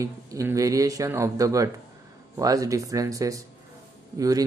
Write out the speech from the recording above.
In variation of the gut, vas deferens,